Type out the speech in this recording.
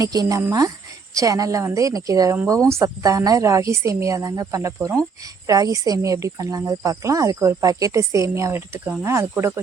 இன்றைக்கி நம்ம சேனலில் வந்து இன்றைக்கி ரொம்பவும் சத்தான ராகி சேமியா தாங்க பண்ண போகிறோம். ராகி சேமியா எப்படி பண்ணலாங்கிறது பார்க்கலாம். அதுக்கு ஒரு பாக்கெட்டு சேமியாவை எடுத்துக்கோங்க. அது கூட.